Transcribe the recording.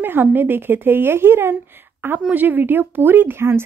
में हमने देखे थे ये हिरन। आप मुझे वीडियो पूरी ध्यान से।